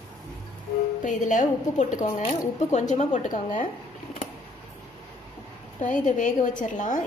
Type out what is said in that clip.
இப்போ இதில் உப்பு போட்டுக்கோங்க. உப்பு கொஞ்சமாக போட்டுக்கோங்க. இப்போ இதை வேக வச்சிடலாம்.